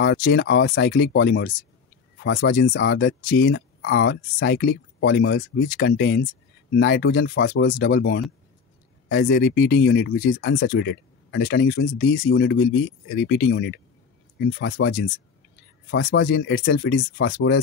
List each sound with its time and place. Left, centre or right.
0.0 s speech: left